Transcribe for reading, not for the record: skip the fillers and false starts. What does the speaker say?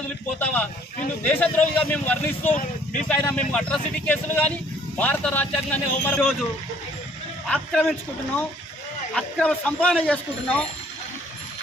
వదిలిపోతావా? నిన్ను దేశద్రోహిగా మేము వర్ణిస్తూ మీ పైన మేము అట్రాసిటీ కేసులు కానీ భారత రాజ్యాంగాన్ని అవమానం రోజు ఆక్రమించుకుంటున్నాం, అక్రమ సంపాదన చేసుకుంటున్నాం.